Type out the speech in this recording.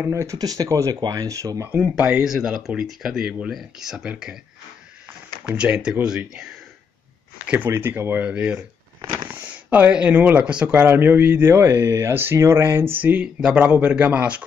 E tutte queste cose qua, insomma, un paese dalla politica debole, chissà perché, con gente così, che politica vuoi avere? Vabbè, e nulla, questo qua era il mio video e al signor Renzi, da bravo bergamasco,